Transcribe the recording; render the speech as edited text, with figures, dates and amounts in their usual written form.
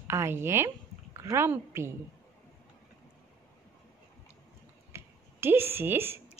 I am grumpy. This is